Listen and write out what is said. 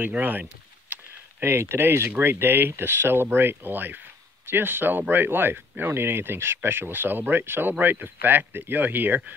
Grind. Hey, today's a great day to celebrate life. Just celebrate life. You don't need anything special to celebrate. Celebrate the fact that you're here.